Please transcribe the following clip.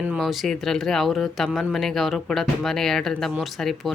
ಮೌಸಿ ಇದ್ರಲ್ರಿ, ಅವರು ತಮ್ಮನ ಮನೆಗೆ ಅವರು ಕೂಡ ತುಂಬಾ 2ರಿಂದ 3 ಸಾರಿ ಫೋನ್.